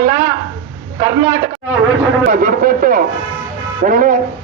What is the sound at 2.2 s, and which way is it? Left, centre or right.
A man's voice, right.